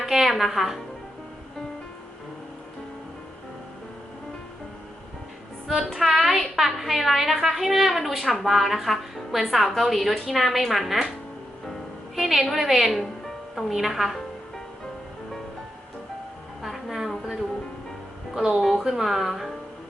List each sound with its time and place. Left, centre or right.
0.0 s speech: centre
5.9 s a woman's voice: centre
12.1 s a woman's voice: centre
12.9 s music: centre
13.7 s a woman's voice: centre
18.3 s a woman's voice: centre
18.6 s a woman's voice: centre